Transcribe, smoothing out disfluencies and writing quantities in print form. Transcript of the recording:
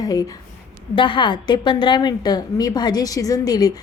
आहे. 10 ते 15 मिनटं मी भाजी शिजून दिली.